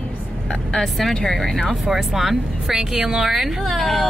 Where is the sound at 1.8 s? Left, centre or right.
Centre.